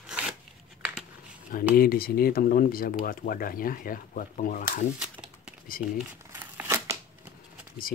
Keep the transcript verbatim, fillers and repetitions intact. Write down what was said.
Nah, ini di sini teman-teman bisa buat wadahnya ya, buat pengolahan di sini. Di sini.